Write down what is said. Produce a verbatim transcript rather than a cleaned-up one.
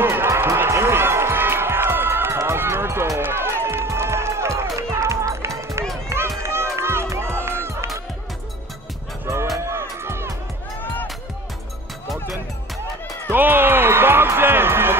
Hosmer goal. Joey. Bogdan. Goal! Bogdan!